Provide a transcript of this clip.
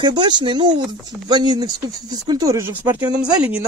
ХБшный, ну, они на физкультуре же в спортивном зале, не на